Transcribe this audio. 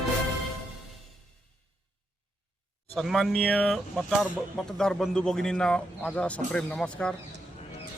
सन्माननीय मतदार बंधू भगिनींना माझा सप्रेम नमस्कार.